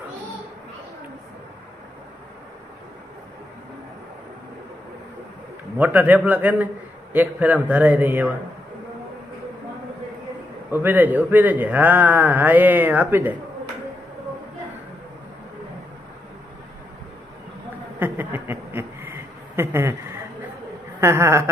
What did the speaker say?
મોટા ઢેફલા કે ને એક ફેરામાં ધરાઈ રહી એવા. ઊભી રહેજે, ઊભી રહેજે. હા હા, એ આપી દે.